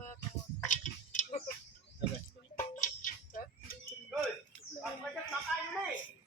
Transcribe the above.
Hoy, ang banyak makan ini.